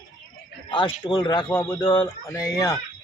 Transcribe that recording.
આ સ્ટોલ રાખવા બદલ અને અહીંયા.